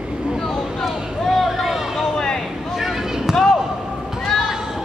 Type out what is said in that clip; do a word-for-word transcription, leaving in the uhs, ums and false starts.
No, no, no way. No!